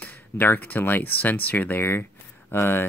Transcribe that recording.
dark to light sensor there.